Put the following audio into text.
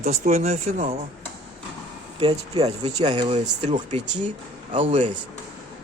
Достойная финала. 5-5. Вытягивает с 3-5 Олесь.